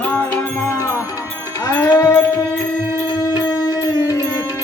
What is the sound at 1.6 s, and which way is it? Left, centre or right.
Music, left.